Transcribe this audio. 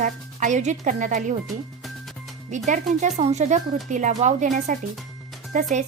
आयोजित करण्यात आली होती. विद्यार्थ्यांच्या संशोधक वृत्तीला वाव देण्यासाठी तसेच.